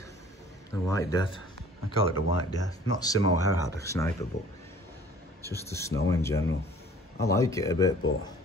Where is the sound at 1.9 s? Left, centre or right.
Left.